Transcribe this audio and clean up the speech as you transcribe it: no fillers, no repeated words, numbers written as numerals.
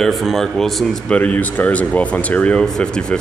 There from Mark Wilson's Better Used Cars in Guelph, Ontario, 50